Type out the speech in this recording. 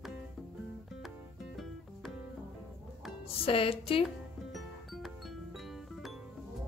7.